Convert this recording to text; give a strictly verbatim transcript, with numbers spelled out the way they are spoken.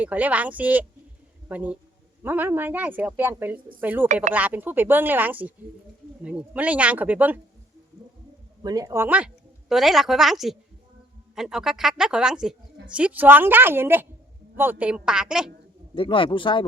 ข่อยเลยวาจั่งสิ วันนี้มามามาย่ายเสือแป้งไปไปลูบไปบักลาเป็นผู้ไปเบิ้งเลยวาจั่งสิ มันนี่มันเลยย่างเขาไปเบิ้ง มันนี่ออกมาตัวใดล่ะข่อยวาจั่งสิ อันเอาคักๆนะข่อยวาจั่งสิสิบสองย่ายเห็นเด้ เว้าเต็มปากเลย เด็กน้อยผู้ชาย